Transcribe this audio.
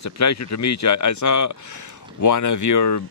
It's a pleasure to meet you. I saw one of your